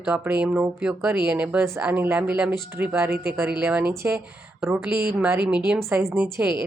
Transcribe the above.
તો આપણે એમનો ઉપયોગ કરી અને બસ આની લાંબી લાંબી સ્ટ્રીપ આ રીતે કરી લેવાની છે. રોટલી મારી મીડિયમ સાઇઝની છે.